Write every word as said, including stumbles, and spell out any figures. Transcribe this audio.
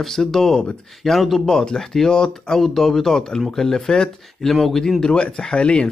نفس الضوابط، يعني الضباط الاحتياط أو الضابطات المكلفات اللي موجودين دلوقتي حاليا.